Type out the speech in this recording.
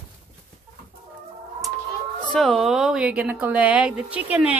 So, we're gonna collect the chicken.